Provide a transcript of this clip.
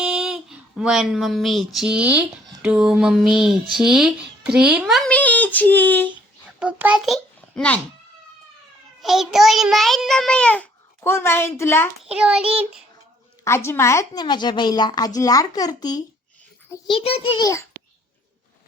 One मम्मीची, to मम्मीची, three मम्मीची. पप्पाची. नाही. हे दोन्ही माहीत ना मया. कोण माहीत तुला? हिरोईन. आजी मायत नाही माझ्या बाईला, आजी लाड करती. ही दुसरी.